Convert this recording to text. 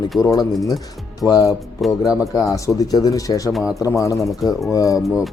മണിക്കൂറോളം നിന്ന് പ്രോഗ്രാമൊക്കെ ആസ്വദിച്ചതിന് ശേഷം മാത്രമാണ് നമുക്ക്.